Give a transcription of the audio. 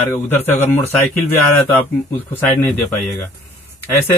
उधर से अगर मोटरसाइकिल भी आ रहा है तो आप उसको साइड नहीं दे पाइएगा। ऐसे।